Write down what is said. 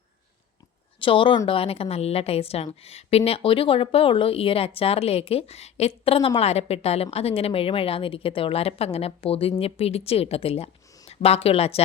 ചോറ് കൊണ്ടുപോകാനൊക്കെ നല്ല ടേസ്റ്റാണ്. പിന്നെ ഒരു കുഴപ്പമേ ഉള്ളൂ, ഈ ഒരു അച്ചാറിലേക്ക് എത്ര നമ്മൾ അരപ്പിട്ടാലും അതിങ്ങനെ മെഴുമെഴാന്നിരിക്കത്തേ ഉള്ളൂ. അരപ്പങ്ങനെ പൊതിഞ്ഞ് പിടിച്ച് കിട്ടത്തില്ല ബാക്കിയുള്ള അച്ചാർ.